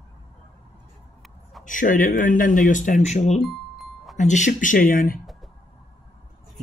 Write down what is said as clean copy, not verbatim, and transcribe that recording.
Şöyle önden de göstermiş olalım. Bence şık bir şey yani.